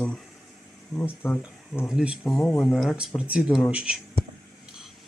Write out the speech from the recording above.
Ось так. Англійською мовою на експорт, ці дорожчі.